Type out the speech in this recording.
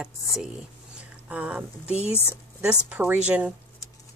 Etsy. This Parisian